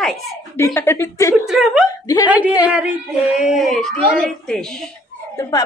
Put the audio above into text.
Heights. D'Heritage. Putra apa? D'Heritage. D'Heritage. D'Heritage. Tempat.